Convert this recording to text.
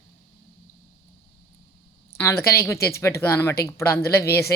అందుకని ఇవి తెచ్చిపెట్టుకున్నాను అనమాట. ఇప్పుడు అందులో వేసే.